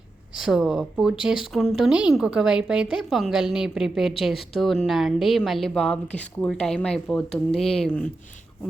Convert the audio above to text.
So పూజ చేసుకుంటూనే ఇంకొక వైపు అయితే పొంగల్ని ప్రిపేర్ చేస్తూ ఉన్నా అండి. మళ్ళీ బాబుకి స్కూల్ టైం అయిపోతుంది.